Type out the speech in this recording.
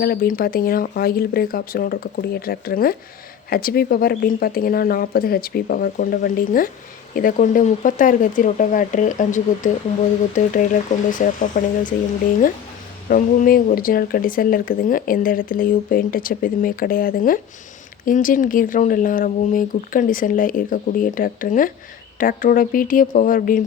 அப்படின்னு பார்த்தீங்கன்னா oil break ஆப்ஷனோடு இருக்கக்கூடிய டிராக்டருங்க. ஹெச்பி பவர் அப்படின்னு பார்த்தீங்கன்னா 40 ஹெச்பி பவர் கொண்ட வண்டிங்க. இதை கொண்டு 36 கத்தி ரொட்டவேட்ரு, 5 கொத்து, 9 கொத்து ட்ரெய்லர் கொண்டு சிறப்பாக பணிகள் செய்ய முடியுங்க. ரொம்பவுமே ஒரிஜினல் கண்டிஷனில் இருக்குதுங்க. எந்த இடத்துலையும் பெயிண்ட் டச்சப் எதுவுமே கிடையாதுங்க. இன்ஜின், கீர் கிரவுண்ட் எல்லாம் ரொம்பவுமே குட் கண்டிஷனில் இருக்கக்கூடிய டிராக்டருங்க. டிராக்டரோட பிடிஓ பவர் அப்படின்னு.